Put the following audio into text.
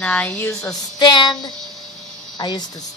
I use a stand. I use the